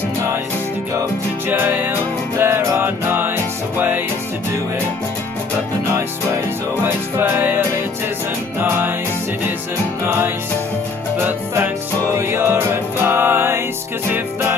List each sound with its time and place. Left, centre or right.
1.5 s music: right
6.8 s music: right
10.0 s music: right